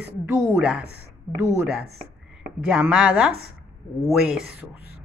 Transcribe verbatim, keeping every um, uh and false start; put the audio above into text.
Duras, duras, llamadas huesos.